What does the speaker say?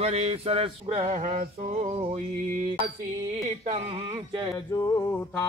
सरस्ग्रह सोई सीतं च जूथा।